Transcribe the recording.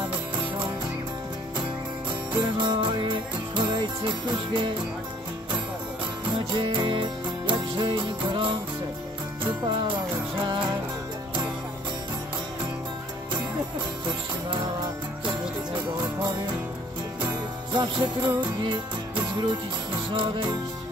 Tysiące, które mojej kolejce któż wie. Nadzieję jak grzejnik gorące, zapala jak żar. Co trzymała smutnego opowiem, zawsze trudniej jest wrócić niż odejść.